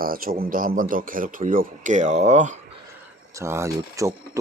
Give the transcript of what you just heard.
조금 더 한 번 더 계속 돌려볼게요. 자, 요쪽도.